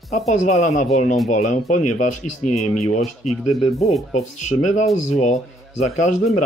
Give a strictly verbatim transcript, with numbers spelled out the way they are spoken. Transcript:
A pozwala na wolną wolę, ponieważ istnieje miłość i gdyby Bóg powstrzymywał zło za każdym